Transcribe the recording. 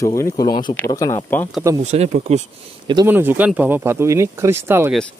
Ini golongan super, kenapa? Ketembusannya bagus. Itu menunjukkan bahwa batu ini kristal guys.